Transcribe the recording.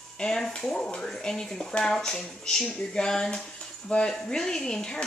and forward, and you can crouch and shoot your gun, but really the entire